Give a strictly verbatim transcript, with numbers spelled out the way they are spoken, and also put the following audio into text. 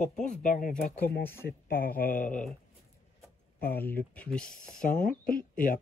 Propose, bah, on va commencer par, euh, par le plus simple et.